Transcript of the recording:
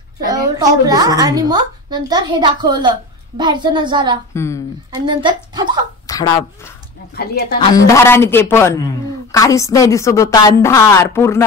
टॉपला आणि मग नंतर हे दाखवलं बाहेरचा नजारा आणि नंतर खडाप. खाली येताना. अंधार आणि ते पण काहीच नाही दिसत होता, अंधार पूर्ण.